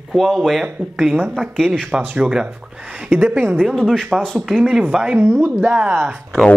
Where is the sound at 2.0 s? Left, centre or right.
Right.